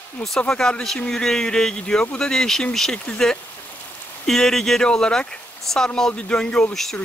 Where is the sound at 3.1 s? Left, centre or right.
Left.